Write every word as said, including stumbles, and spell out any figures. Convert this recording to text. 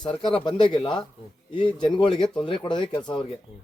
ಸರ್ಕಾರ ಬಂದಾಗೆಲ್ಲ ಈ ಜನಗಳಿಗೆ ತೊಂದರೆ ಕೊಡೋದೇ ಕೆಲಸ ಅವ್ರಿಗೆ.